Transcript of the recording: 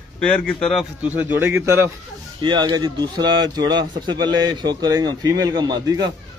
Pair की तरफ, दूसरे जोड़े की तरफ। ये आ गया जी दूसरा जोड़ा। सबसे पहले शौक करेंगे हम फीमेल का, मादी का।